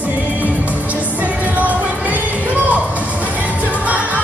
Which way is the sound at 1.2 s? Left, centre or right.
Right.